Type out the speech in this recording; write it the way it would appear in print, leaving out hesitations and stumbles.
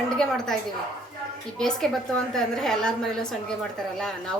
ಸಂಡಿಗೆ ಮಾಡ್ತಾ ಇದ್ದೀವಿ. ಈ ಬೇಸಿಗೆ ಬತ್ತು ಅಂತ ಅಂದರೆ ಎಲ್ಲರ ಮನೇಲೂ ಸಂಡಿಗೆ ಮಾಡ್ತಾರಲ್ಲ, ನಾವು.